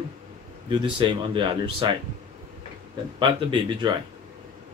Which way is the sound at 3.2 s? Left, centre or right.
Right.